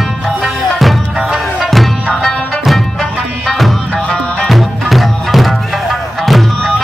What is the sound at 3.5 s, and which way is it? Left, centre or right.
Music, centre.